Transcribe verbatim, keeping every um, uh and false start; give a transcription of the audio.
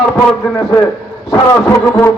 পরের দিন এসে সারা সখীপুর।